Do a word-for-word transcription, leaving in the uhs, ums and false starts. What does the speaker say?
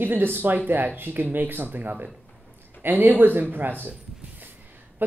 Even despite that, she could make something of it. And it was impressive. But